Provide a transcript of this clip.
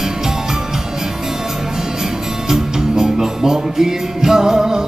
朦朧望見他。